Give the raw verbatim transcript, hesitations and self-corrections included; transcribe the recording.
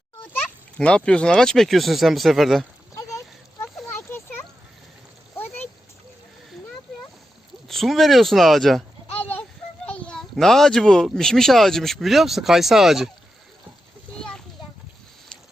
Orada. Ne yapıyorsun? Ağaç mı ekiyorsun sen bu sefer de? Evet. Bakın arkadaşlar. Orada ne yapıyor? Su mu veriyorsun ağaca? Evet. Su veriyor. Ne ağacı bu? Mişmiş ağacıymış biliyor musun? Kayısı ağacı. Şey yapacağım.